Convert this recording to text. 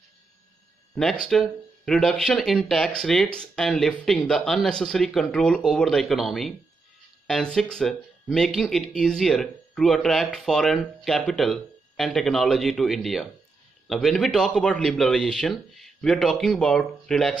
Next, reduction in tax rates and lifting the unnecessary control over the economy. And 6, making it easier to attract foreign capital and technology to India. Now, when we talk about liberalization, we are talking about relaxation.